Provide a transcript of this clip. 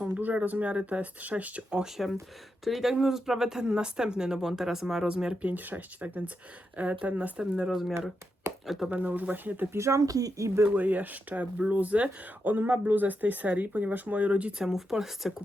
Są duże rozmiary, to jest 6-8, czyli tak na sprawę ten następny, no bo on teraz ma rozmiar 5-6, tak więc ten następny rozmiar to będą już właśnie te piżamki i były jeszcze bluzy. On ma bluzę z tej serii, ponieważ moi rodzice mu w Polsce